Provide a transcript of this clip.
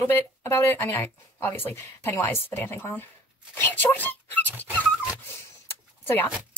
Bit about it. I mean, I obviously Pennywise, the dancing clown. Hi, Georgie. Hi, Georgie. So yeah.